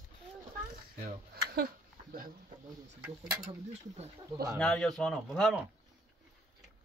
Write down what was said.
نرگس خانم، بفرما.